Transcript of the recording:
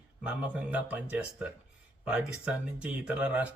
నమ్మకంగా పనిచేస్తారు. పాకిస్తాన్ నుంచి ఇతర రాష్ట్రాల.